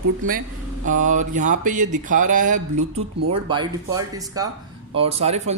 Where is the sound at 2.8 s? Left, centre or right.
Right.